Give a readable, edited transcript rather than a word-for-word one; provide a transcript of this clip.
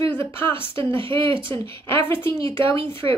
Through the past and the hurt and everything you're going through.